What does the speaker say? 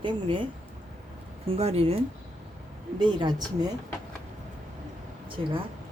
때문에 분갈이는 내일 아침에 제가.